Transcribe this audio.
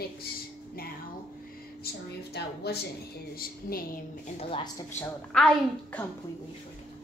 Now. Sorry if that wasn't his name in the last episode. I completely forgot.